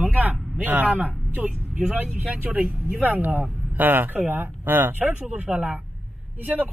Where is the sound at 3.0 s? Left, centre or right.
Right.